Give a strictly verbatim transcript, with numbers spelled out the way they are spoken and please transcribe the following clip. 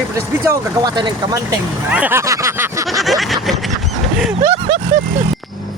For this video, gagawa tayo ng kamanting.